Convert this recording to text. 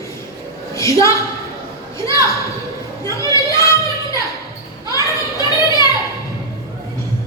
ഇതാ ഇതാ ഞങ്ങൾ എല്ലാവരും ഉണ്ട്. നാടകം തുടരുകയാണ്.